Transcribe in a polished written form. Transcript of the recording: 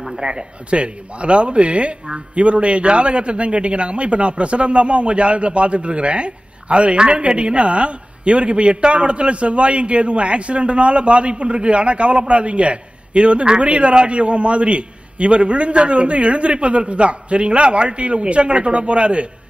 பண்றாரு. சரிங்கம்மா. அதாவது இவருடைய ஜாதகத்தை தான் கேட்டீங்கன்னா, இப்ப நான் பிரசனந்தாமா உங்க ஜாதகத்துல பாத்துட்டு இருக்கிறேன். அதுல என்னன்னு கேட்டீங்கன்னா, இவருக்கு இப்ப 8ஆம் இடத்துல செவ்வாயும் கேதுவும் ஆக்சிடென்ட்னால பாதிப்புன்னு இருக்கு. ஆனா கவலைப்படாதீங்க, இது வந்து விபரீத ராஜயோகம் மாதிரி. இவர் விழுந்தது வந்து எழுந்திருப்பதற்கு தான், சரிங்களா? வாழ்க்கையில உச்சங்களை தொட போறாரு.